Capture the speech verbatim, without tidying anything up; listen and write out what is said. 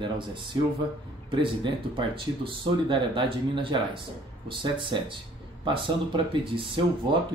Federal Zé Silva, presidente do Partido Solidariedade em Minas Gerais, o setenta e sete, passando para pedir seu voto.